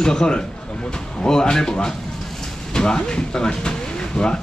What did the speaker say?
个客人，好，按呢无啊，无啊，转来，无啊。